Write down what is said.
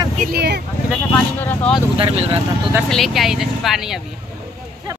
आपके लिए। किधर से पानी मिल रहा था? और उधर मिल रहा था, तो उधर से लेके आई जैसे पानी अभी।